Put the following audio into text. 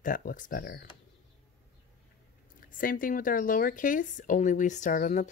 That looks better. Same thing with our lowercase, only we start on the